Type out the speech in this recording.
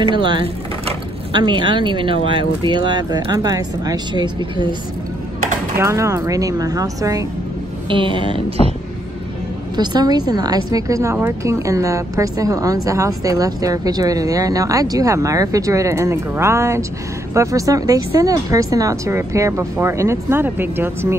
A lie. I mean, I don't even know why it would be a lie, but I'm buying some ice trays because y'all know I'm renting my house, right? And for some reason the ice maker's not working, and the person who owns the house, they left their refrigerator there. Now I do have my refrigerator in the garage, but for some, they sent a person out to repair before, and it's not a big deal to me.